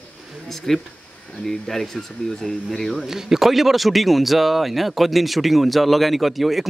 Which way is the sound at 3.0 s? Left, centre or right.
Centre.